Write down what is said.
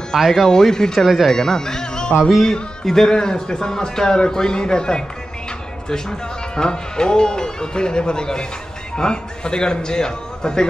आएगा वही फिर चले जाएगा ना। अभी इधर स्टेशन मास्टर कोई नहीं रहता। स्टेशन? हाँ। ओ उत्थे रहंदे फतेहगढ़। हाँ, फतेहगढ़ में। फतेहगढ़।